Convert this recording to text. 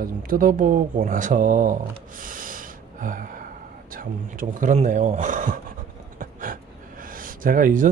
좀 뜯어보고 나서 참 좀 그렇네요. 제가 이전